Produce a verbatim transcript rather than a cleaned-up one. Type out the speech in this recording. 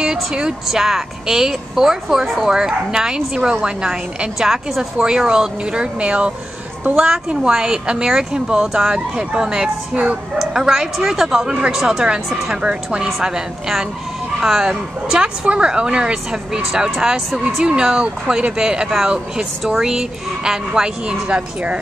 To Jack, A four four four nine zero one nine, and Jack is a four-year-old neutered male, black and white American Bulldog Pit Bull mix who arrived here at the Baldwin Park Shelter on September twenty-seventh. And um, Jack's former owners have reached out to us, so we do know quite a bit about his story and why he ended up here.